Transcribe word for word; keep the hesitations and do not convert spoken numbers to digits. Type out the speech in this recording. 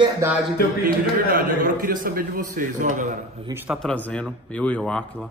Verdade. Teu pingo de verdade. Agora eu queria saber de vocês, ó, galera. A gente tá trazendo, eu e o Aquila,